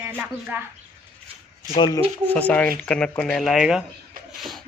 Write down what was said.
गोलू शशांक कनक को नहलाएगा।